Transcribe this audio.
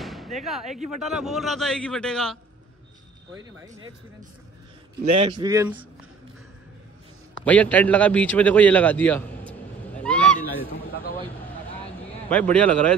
देखा एक ही फटा ना, बोल रहा था एक ही फटेगा। कोई नहीं भाई, नया एक्सपीरियंस। नया एक्सपीरियंस। भैया टेंट लगा बीच में, देखो ये लगा दिया भाई, बढ़िया लग रहा है।